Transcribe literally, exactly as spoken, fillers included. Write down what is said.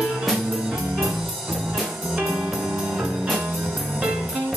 (no speech)